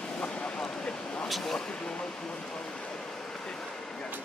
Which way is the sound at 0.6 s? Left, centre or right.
Centre.